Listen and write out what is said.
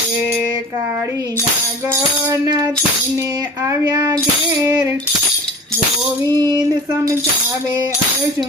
કાળી નાગનાથીને આવ્યા ઘેર, ગોવિંદ સમજાવે અર્જુન.